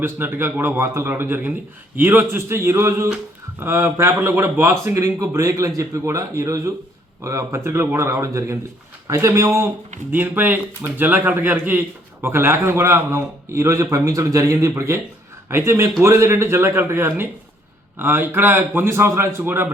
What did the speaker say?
పంపిస్తున్నట్టుగా కూడా వార్తలు రావడం జరిగింది. ఈరోజు చూస్తే ఈరోజు పేపర్లో కూడా బాక్సింగ్ రింగ్కు బ్రేకులు అని చెప్పి కూడా ఈరోజు ఒక పత్రికలో కూడా రావడం జరిగింది. అయితే మేము దీనిపై మరి జిల్లా కలెక్టర్ గారికి ఒక లేఖను కూడా మనం ఈరోజు పంపించడం జరిగింది ఇప్పటికే. అయితే మేము కోరేది ఏంటంటే జిల్లా కలెక్టర్ గారిని ఇక్కడ కొన్ని సంవత్సరాల నుంచి కూడా.